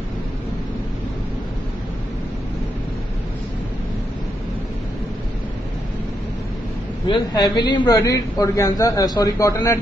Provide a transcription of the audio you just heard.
With heavily embroidered organza, sorry, cotton net.